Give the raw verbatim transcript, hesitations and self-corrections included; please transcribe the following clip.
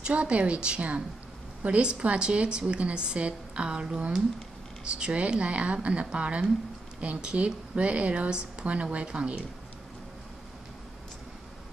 Strawberry charm. For this project, we're gonna set our loom straight line up on the bottom and keep red arrows point away from you.